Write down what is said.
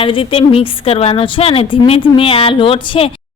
આવી રીતે મિક્સ કરવાનો છે અને ધીમે ધીમે આ લોટ છે.